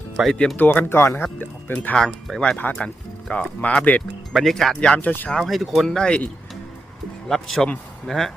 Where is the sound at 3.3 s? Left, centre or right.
Left.